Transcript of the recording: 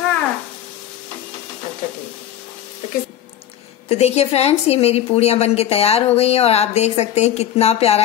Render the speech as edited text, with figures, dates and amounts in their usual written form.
हाँ। अच्छा ठीक है। तो देखिए फ्रेंड्स, ये मेरी पूड़ियाँ बन के तैयार हो गई हैं और आप देख सकते हैं कितना प्यारा।